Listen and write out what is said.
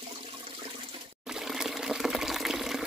(no speech)